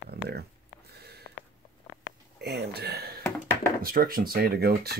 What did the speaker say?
On there. And instructions say to go to